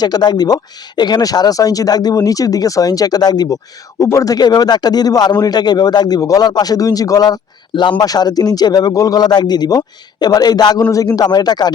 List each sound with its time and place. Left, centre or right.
0.0 s speech: left
4.0 s speech: left
4.4 s speech: left
7.8 s speech: left
10.9 s speech: left